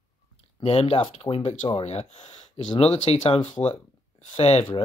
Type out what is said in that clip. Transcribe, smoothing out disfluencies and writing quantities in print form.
Named after Queen Victoria, is another tea time favourite.